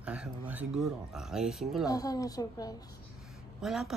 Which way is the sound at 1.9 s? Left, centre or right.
Centre.